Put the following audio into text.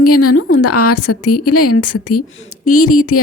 ಹಾಗೆ ನಾನು ಒಂದು 6 ಸತಿ ಇಲ್ಲ 8 ಸತಿ ಈ ರೀತಿ.